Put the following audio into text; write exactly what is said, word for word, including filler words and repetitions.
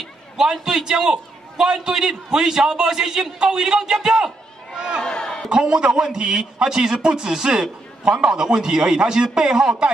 阮对政府，阮对恁非常无信心，各位你讲对不对？空污的问题，它其实不只是环保的问题而已，它其实背后带。